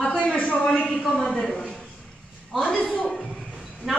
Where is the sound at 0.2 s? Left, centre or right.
Left.